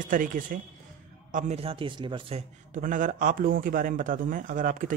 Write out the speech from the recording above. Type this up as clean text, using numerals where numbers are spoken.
इस तरीके से अब मेरे साथ ये सिलेबस है। तो फ्रेंड अगर आप लोगों के बारे में बता दूं मैं, अगर आपकी।